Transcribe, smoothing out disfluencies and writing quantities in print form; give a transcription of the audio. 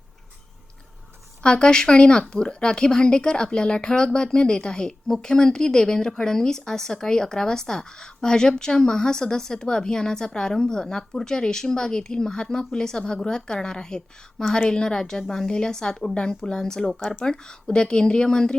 आकाशवाणी नागपूर. राखी भांडेकर आपल्याला ठळक बातम्या देत आहे. मुख्यमंत्री देवेंद्र फडणवीस आज सकाळी 11 वाजता भाजपच्या महासदस्यत्व अभियानाचा प्रारंभ नागपूरच्या रेशीमबाग येथील महात्मा फुले सभागृहात करणार आहेत. महारेलनं राज्यात बांधलेल्या 7 उड्डाणपुलांचं लोकार्पण उद्या केंद्रीय मंत्री.